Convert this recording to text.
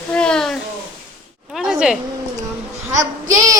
হ্যাঁ, কেমন হয়েছে? ভাবছি।